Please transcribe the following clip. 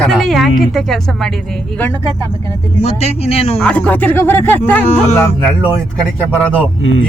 ಯಾಕಿಂತ ಕೆಲಸ ಮಾಡಿರಿ? ಈಗ ಹಣ್ಣುಕಾಯಿ ತಂಬೇಕನ್ನ. ಮತ್ತೆ ಇನ್ನೇನು? ಅದಕ್ಕೋ ತಿರ್ಗಾ ಬರಕತ್ತ. ಅಲ್ಲ, ನೆಳ್ಳು ಇದ್ ಕಡೆಗೆ ಬರೋದು.